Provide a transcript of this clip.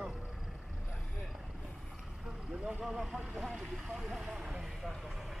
No, no, no, party behind it. Party behind that one.